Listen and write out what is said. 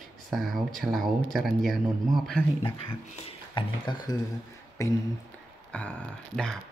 สาวเฉลาจรัญญานนท์มอบให้นะคะ อันนี้ก็คือเป็น ดาบ